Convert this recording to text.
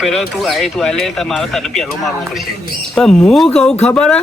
પેલો તું આય, તું આય લે, મારે તને પેલો મારવો પડશે. પણ હું કહું ખબર હે?